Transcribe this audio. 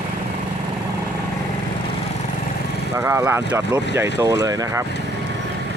แล้วก็ลานจอดรถใหญ่โตเลยนะครับ